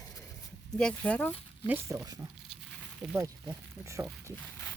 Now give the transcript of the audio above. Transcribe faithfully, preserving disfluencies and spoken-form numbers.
Як жара, не страшно. Ви бачите, от шахті.